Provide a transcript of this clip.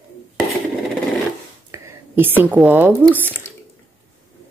E 5 ovos.